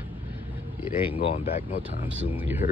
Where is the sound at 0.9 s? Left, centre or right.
Left.